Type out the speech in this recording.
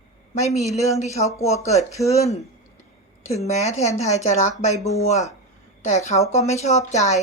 ไม่มีเรื่องที่เขากลัวเกิดขึ้น ถึงแม้แทนไทจะรักใบบัว แต่เขาก็ไม่ชอบใจ